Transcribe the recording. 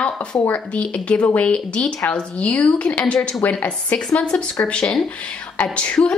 For the giveaway details, you can enter to win a 6-month subscription, a $200